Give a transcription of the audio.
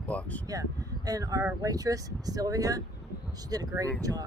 Bucks. Yeah. And our waitress, Sylvia, she did a great job.